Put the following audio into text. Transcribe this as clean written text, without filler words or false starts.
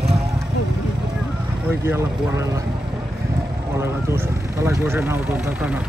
Oikealla puolella oleva tuossa valkoisen auton takana.